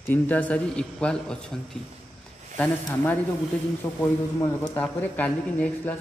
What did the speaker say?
ତିନିଟା ସାରି ଇକ୍ୱାଲ୍ ଅଛନ୍ତି। ତାହେଲେ ସାମାରିର ଗୋଟେ ଜିନିଷ କହିଦେଉଛି, ମନେ ରଖ। ତାପରେ କାଲିକି ନେକ୍ସଟ କ୍ଲାସ୍।